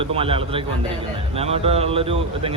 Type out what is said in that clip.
ഇപ്പൊ മലയാളത്തിലേക്ക് വന്നിരിക്കുന്നത്. മാമായിട്ടുള്ളൊരു ഇതെങ്ങനെ?